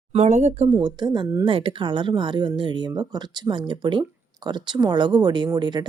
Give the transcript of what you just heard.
മുളകൊക്കെ മൂത്ത് നന്നായിട്ട് കളർ മാറി വന്നു കഴിയുമ്പോൾ കുറച്ച് മഞ്ഞൾപ്പൊടിയും കുറച്ച് മുളക് പൊടിയും കൂടിയിട്ടിട്ട്.